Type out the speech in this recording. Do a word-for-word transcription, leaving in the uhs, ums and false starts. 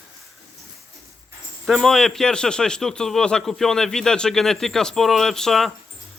Te moje pierwsze sześć sztuk, co było zakupione, widać, że genetyka sporo lepsza.